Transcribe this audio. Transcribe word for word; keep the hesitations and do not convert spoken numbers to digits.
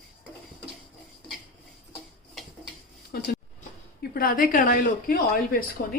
కొంచెం ఇప్పుడు అదే కడాయిలోకి ఆయిల్ వేసుకొని.